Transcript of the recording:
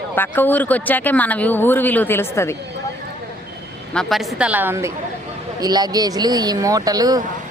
పక్క ఊరికి వచ్చాకే మన ఊరు విలువ తెలుస్తుంది. మా పరిస్థితి అలా ఉంది. ఈ లగేజ్లు, ఈ మూటలు.